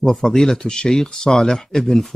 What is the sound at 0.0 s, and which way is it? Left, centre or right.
Speech, centre.